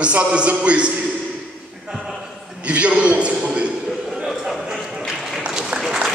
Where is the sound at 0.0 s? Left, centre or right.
Right.